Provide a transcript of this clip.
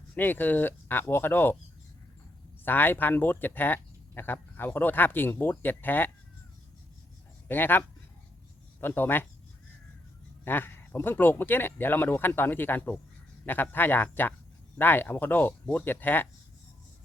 นี่คืออะโวคาโด สายพันธุ์บูธเจ็ดแท้นะครับอะโวคาโดทาบกิ่งบูธเจ็ดแท้ เป็นไงครับ ต้นโตไหม นะผมเพิ่งปลูกเมื่อกี้เนี่ยเดี๋ยวเรามาดูขั้นตอนวิธีการปลูกนะครับ ถ้าอยากจะได้อะโวคาโดบูธเจ็ดแท้